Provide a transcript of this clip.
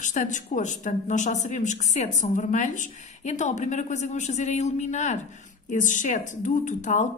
Restantes cores. Portanto, nós só sabemos que 7 são vermelhos, então a primeira coisa que vamos fazer é eliminar esses 7 do total.